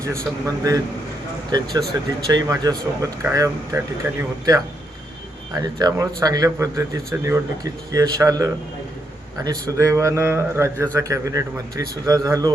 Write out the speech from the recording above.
जे संबंध आहेत त्यांच्या सदिच्छाही माझ्यासोबत कायम त्या ठिकाणी होत्या आणि त्यामुळं चांगल्या पद्धतीचं निवडणुकीत यश आलं आणि सुदैवानं राज्याचा कॅबिनेट मंत्रीसुद्धा झालो.